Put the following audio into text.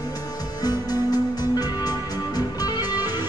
(no speech)